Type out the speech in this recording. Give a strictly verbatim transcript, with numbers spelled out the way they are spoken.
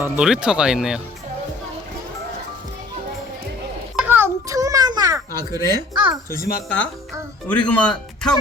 놀이터가 있네요. 가 엄청 많아. 아, 그래? 어. 조심할까? 어. 우리 그만 타고.